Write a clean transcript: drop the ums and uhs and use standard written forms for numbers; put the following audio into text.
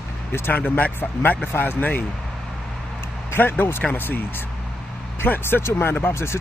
It's time to magnify his name. Plant those kind of seeds. Plant, set your mind. The Bible says, set